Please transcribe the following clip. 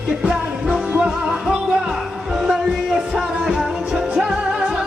겠다는 놈과 날 위해 살아가는 천사.